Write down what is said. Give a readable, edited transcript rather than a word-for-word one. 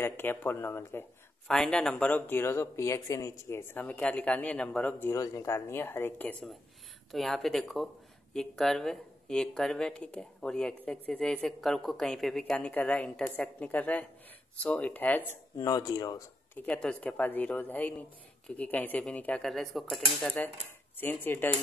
रखे है पॉलिनोमियल के। Find the number of zeros of p x in each case. हमें क्या निकालनी है, number of zeros निकालनी है हर एक केस में। तो यहाँ पे देखो ये कर्व है, ये कर्व है, ठीक है, और ये एक्स एक्सिस है। इसे कर्व को कहीं पे भी क्या नहीं कर रहा है, इंटरसेक्ट नहीं कर रहा है। So it has no zeros, ठीक है। तो इसके पास जीरोज है ही नहीं, क्योंकि कहीं से भी नहीं क्या कर रहा है, इसको कट नहीं कर रहा है। Since it does